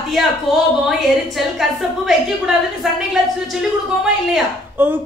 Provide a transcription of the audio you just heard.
கோபம், எரிச்சல், கசப்பு வைக்க கூடாதுன்னு சண்டே கிளாஸ்ல சொல்லி கொடுக்கோமா இல்லையா?